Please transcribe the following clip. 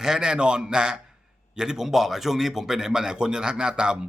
แท้แน่นอนนะฮะ อย่างที่ผมบอกอะช่วงนี้ผมไปไหนมาไหนคนจะทักหน้าตาผม